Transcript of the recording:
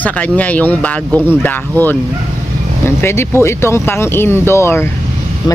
Sa kanya yung bagong dahon. Yan. Pwede po itong pang indoor.